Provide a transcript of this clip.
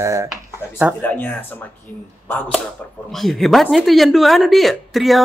Tapi setidaknya semakin bagus lah performanya. Iya, hebatnya itu yang dua anu dia, trio.